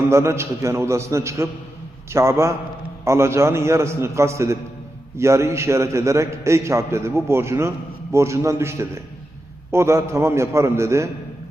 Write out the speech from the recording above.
Yanlarına çıkıp, yani odasına çıkıp Ka'b'a alacağının yarısını kastedip yarıyı işaret ederek ey Ka'b dedi, bu borcundan düş dedi. O da tamam yaparım dedi.